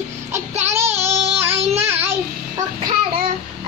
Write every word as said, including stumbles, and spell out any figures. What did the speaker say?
ଏଟାରେ ଆଇନା। ପଖାଳ।